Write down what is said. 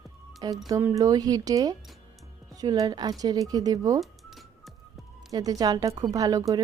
একদম লো হিটে চুলার আঁচে রেখে দেব, যাতে চালটা খুব ভালো করে।